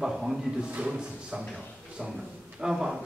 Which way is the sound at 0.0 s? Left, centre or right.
Centre.